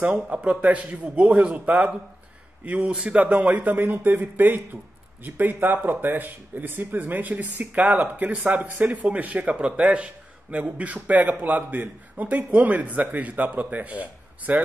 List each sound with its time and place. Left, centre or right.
0.0 s a man's voice: right